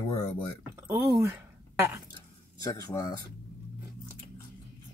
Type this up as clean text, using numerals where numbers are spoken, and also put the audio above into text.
World, but ooh. Checkers fries.